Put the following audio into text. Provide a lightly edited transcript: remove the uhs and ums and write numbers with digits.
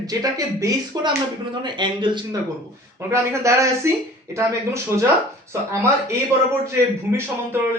যেটাকে বেস করে আমরা বিভিন্ন ধরনের অ্যাঙ্গেল চিন্তা করব। মনে করেন আমি এখানে দাঁড়ায় আছি, এটা আমি একদম সোজা। সো আমার এই বরাবর যে ভূমি সমান্তরাল।